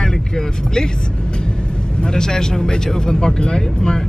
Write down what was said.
Waarschijnlijk verplicht. Maar daar zijn ze nog een beetje over aan het bakkeleien. Maar